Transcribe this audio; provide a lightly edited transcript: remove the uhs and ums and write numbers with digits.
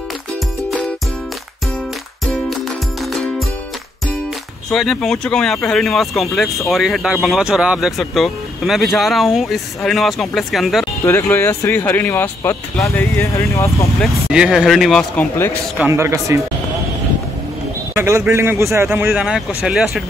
So guys मैं पहुंच चुका हूं यहाँ पे हरिनिवास कॉम्प्लेक्स और ये है डाक बंगला चौराहा, आप देख सकते हो। तो मैं अभी जा रहा हूँ इस हरिनिवास कॉम्प्लेक्स के अंदर। तो देख लो, यह श्री हरिनिवास पथ, फिलहाल यही है हरिनिवास कॉम्प्लेक्स। ये है हरिनिवास कॉम्प्लेक्स का अंदर का सीन। मैं गलत बिल्डिंग में घुस आया था, मुझे जाना है कौशल्या स्टेट।